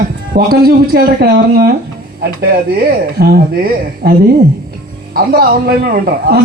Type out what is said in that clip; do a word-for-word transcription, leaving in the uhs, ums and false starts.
ఒక్కరిని చూపించగలరు ఇక్కడ ఎవరన్నా? అంటే అది ఆ. అది అది అందరూ ఆన్లైన్ లో ఉంటారు.